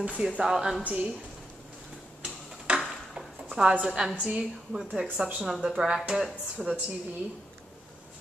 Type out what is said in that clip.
You can see it's all empty. Closet empty with the exception of the brackets for the TV.